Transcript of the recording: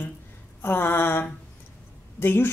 They usually